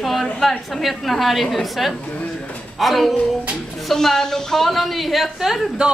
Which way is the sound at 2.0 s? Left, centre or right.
Left.